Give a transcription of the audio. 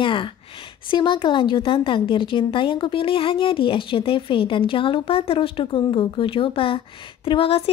Simak kelanjutan Takdir Cinta yang Kupilih hanya di SCTV dan jangan lupa terus dukung Gogo Coba. Terima kasih.